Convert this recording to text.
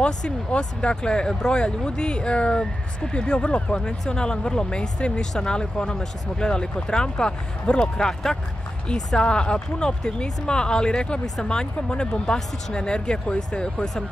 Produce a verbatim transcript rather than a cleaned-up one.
Osim, osim dakle, broja ljudi, e, skup je bio vrlo konvencionalan, vrlo mainstream, ništa nalik onome što smo gledali kod Trumpa, vrlo kratak i sa puno optimizma, ali rekla bih sa manjkom one bombastične energije koju, se, koju sam.